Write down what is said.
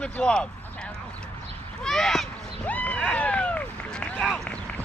The glove. Yeah.